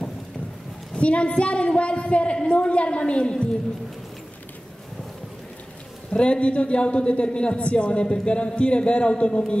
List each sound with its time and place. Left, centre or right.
0.9 s a woman's voice: left
6.1 s speech: left